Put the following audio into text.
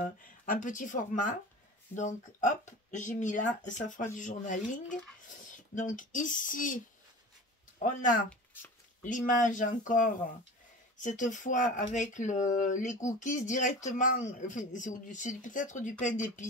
Un petit format. Donc, hop, j'ai mis là, ça fera du journaling. Donc, ici, on a l'image encore, cette fois avec les cookies directement. C'est peut-être du pain d'épices.